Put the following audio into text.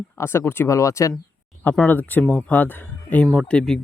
আশা করছি ভালো আছেন। আপনারা দেখছেন মহফাদ। এই মুহূর্তে বিগ।